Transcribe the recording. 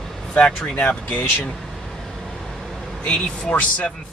Factory navigation, 84,700.